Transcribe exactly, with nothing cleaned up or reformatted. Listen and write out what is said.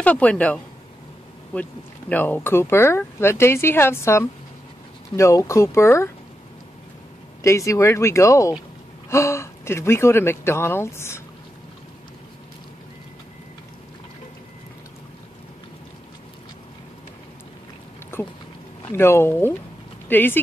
Up window. Would no, Cooper. Let Daisy have some. No, Cooper. Daisy, where'd we go? Did we go to McDonald's? Coop. No. Daisy.